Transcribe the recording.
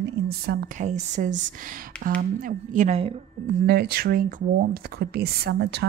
In some cases, you know, nurturing warmth could be summertime.